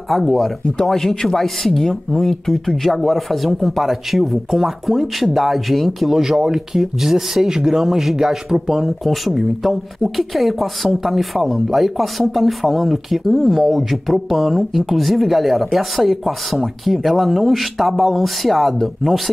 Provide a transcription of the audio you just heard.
agora. Então a gente vai seguir no intuito de agora fazer um comparativo com a quantidade em quilojoule que 16 gramas de gás propano consumiu. Então, o que que a equação está me falando? A equação está me falando que 1 mol de propano, inclusive, galera, essa equação aqui, ela não está balanceada. Não sei